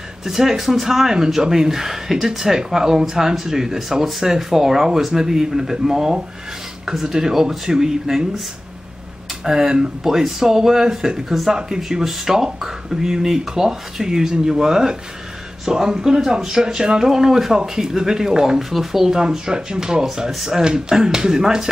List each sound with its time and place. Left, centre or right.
0.2 s speech: centre
9.4 s speech: centre
18.6 s speech: centre
20.2 s speech: centre
20.5 s speech: centre